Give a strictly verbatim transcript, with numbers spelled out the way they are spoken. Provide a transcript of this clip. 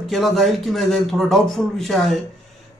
केला जाईल की नाही जाईल, थोडा डाऊटफुल विषय आहे.